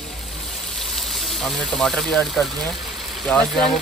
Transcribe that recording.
हमने टमाटर भी ऐड कर दिए हैं, प्याज जो है वो।